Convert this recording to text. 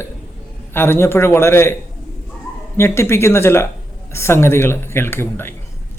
അറിഞ്ഞപ്പോൾ വളരെ ഞെട്ടിപ്പിക്കുന്ന ചില സംഗതികൾ കേൾക്കുകയുണ്ടായി.